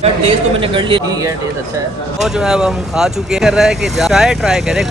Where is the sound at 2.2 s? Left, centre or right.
Centre.